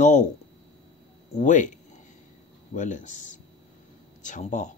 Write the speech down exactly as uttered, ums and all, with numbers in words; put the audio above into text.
No way violence，强暴。